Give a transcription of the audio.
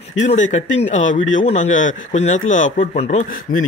இதனுடைய கட்டிங் வீடியோவும் நாங்கள் கொஞ்ச நேரத்தில் அப்லோட் பண்ணுறோம். மீன்.